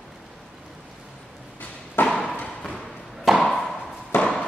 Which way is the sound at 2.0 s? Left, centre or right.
Centre.